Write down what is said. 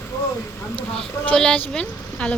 চলে আসবেন আলো।